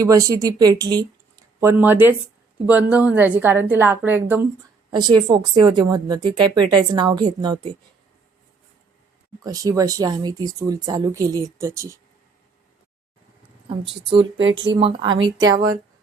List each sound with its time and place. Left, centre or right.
0.0 s speech: centre
9.4 s speech: centre
14.1 s speech: right